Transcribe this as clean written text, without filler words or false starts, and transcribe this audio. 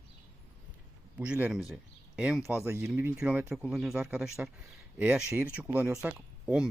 Bujilerimizi en fazla 20.000 kilometre kullanıyoruz arkadaşlar. Eğer şehir içi kullanıyorsak 10.